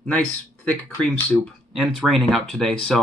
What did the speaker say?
Nice thick cream soup. And it's raining out today, so.